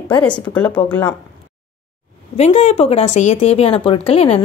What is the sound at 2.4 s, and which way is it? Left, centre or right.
Speech, left.